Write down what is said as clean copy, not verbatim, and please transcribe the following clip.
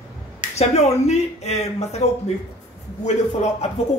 Champion ni masakɛw tun bɛ wele fɔlɔ, a bɛ fɔ ko.